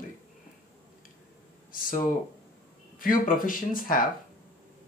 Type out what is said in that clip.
So few professions have.